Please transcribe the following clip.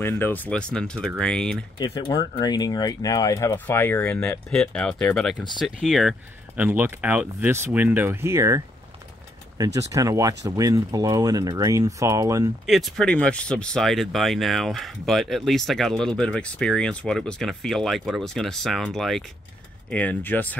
Windows listening to the rain. If it weren't raining right now, I'd have a fire in that pit out there, but I can sit here and look out this window here and just kind of watch the wind blowing and the rain falling. It's pretty much subsided by now, but at least I got a little bit of experience what it was going to feel like, what it was going to sound like, and just